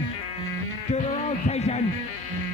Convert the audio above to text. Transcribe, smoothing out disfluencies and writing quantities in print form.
To the rotation.